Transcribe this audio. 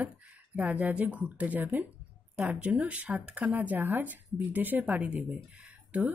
রাজা যে ঘুরতে যাবেন তার জন্য 7খানা জাহাজ বিদেশে পাড়ি দেবে। তো।